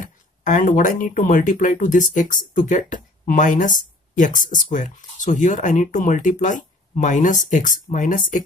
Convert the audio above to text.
And what I need to multiply to this x to get minus x square. So here I need to multiply minus x. Minus x.